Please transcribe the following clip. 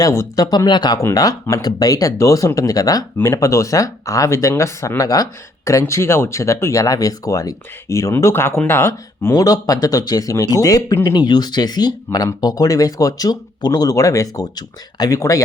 ఉత్తప్పంలా కాకుండా మనకి బయట దోశ ఉంటుంది కదా, మినప దోశ, ఆ విధంగా సన్నగా క్రంచీగా వచ్చేటట్టు ఎలా వేసుకోవాలి. ఈ రెండు కాకుండా మూడో పద్ధతి వచ్చేసి మీకు ఇదే పిండిని యూస్ చేసి మనం పకోడీ వేసుకోవచ్చు, పునుగులు కూడా వేసుకోవచ్చు. అవి కూడా.